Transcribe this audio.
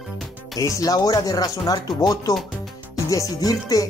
Es la hora de razonar tu voto y decidirte.